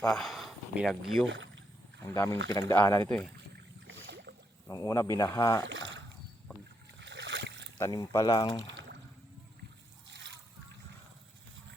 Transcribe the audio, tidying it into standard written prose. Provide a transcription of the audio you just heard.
Pa, binagyo. Ang daming pinagdaanan nito eh. Nung una binaha, pag tanim pa lang.